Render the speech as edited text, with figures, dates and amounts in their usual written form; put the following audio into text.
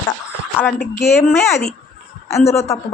అలాంటి గేమే అది. అందులో తప్పు.